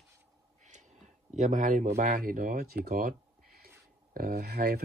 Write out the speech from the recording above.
Yamaha DM3 thì nó chỉ có hai.